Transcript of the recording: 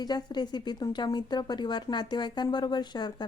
जास्त रेसिपी तुमच्या मित्र, परिवार, नातेवाईकांबरोबर शेअर करा.